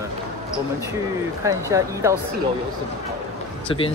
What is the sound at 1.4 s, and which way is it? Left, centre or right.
Speech, centre.